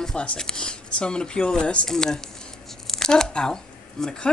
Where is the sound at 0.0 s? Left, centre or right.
Centre.